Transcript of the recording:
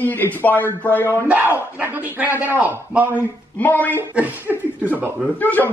Eat expired crayons? No! You're not supposed to eat crayons at all. Mommy, Mommy. Do something. Do something.